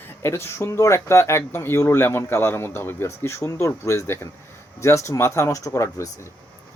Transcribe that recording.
এটা হচ্ছে সুন্দর একটা একদম ইয়েলো লেমন কালারের মধ্যে হবে ভিউয়ার্স। কি সুন্দর ড্রেস দেখেন, জাস্ট মাথা নষ্ট করা ড্রেস।